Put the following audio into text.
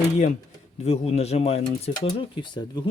Двигун, нажимаємо на цей флажок, і все. Двигун.